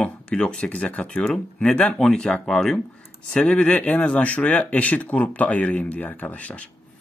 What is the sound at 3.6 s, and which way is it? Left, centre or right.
Speech, left.